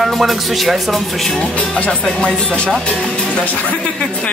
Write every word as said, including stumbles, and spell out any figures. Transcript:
Nu mănânc sushi, hai să luăm sushi-ul. Așa, stai, cum ai zis, așa? Stai așa. Stai.